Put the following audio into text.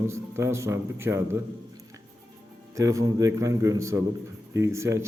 Daha sonra bu kağıdı telefonunuzda ekran görüntüsü alıp bilgisayar